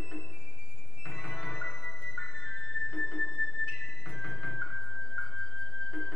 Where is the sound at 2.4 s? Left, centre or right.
Centre.